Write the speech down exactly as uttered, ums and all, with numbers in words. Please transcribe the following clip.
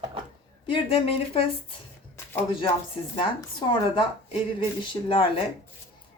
Bir de manifest alacağım sizden. Sonra da eril ve dişillerle.